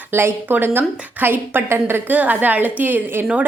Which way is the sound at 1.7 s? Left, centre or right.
Right.